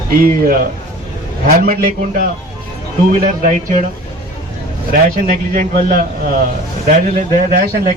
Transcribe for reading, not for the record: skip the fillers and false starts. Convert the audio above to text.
ఈ హెల్మెట్ లేకుండా two wheeler ride చేయడం, rash and negligent వల్ల, ర్యాష్ అండ్.